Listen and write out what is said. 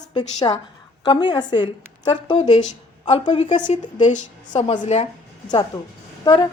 पेक्षा कमी असेल तर तो देश अल्पविकसित देश समजला जातो. तर.